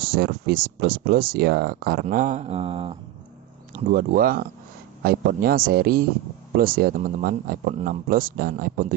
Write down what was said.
Service Plus Plus ya, karena dua-dua iPhone-nya seri Plus ya teman-teman, iPhone 6 Plus dan iPhone.